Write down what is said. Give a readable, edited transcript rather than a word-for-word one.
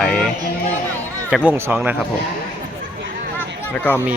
จากวงสองนะครับผม แล้วก็มี